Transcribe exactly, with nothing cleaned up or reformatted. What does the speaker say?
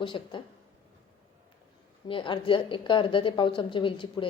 बघू शकता, मी अर्ध्या एका अर्धा ते पाव चमचे वेलची पुडे.